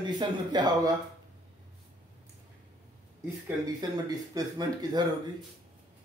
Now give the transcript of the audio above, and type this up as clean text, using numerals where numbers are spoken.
Condition में क्या होगा? इस कंडीशन में डिस्प्लेसमेंट किधर होगी?